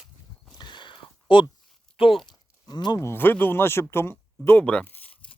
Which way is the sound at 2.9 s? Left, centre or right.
Left.